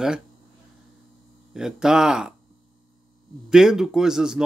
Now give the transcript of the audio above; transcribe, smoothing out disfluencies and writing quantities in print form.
Né? É tá vendo coisas